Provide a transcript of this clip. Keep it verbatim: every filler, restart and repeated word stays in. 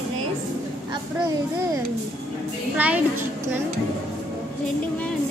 Rice, அப்புறம் இது fried chicken, ரெண்டுமே வந்து.